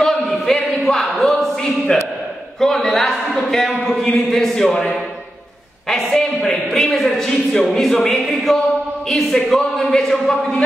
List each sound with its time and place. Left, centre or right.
0.0 s a sound: centre
4.1 s a woman's voice: centre
5.9 s a woman's voice: centre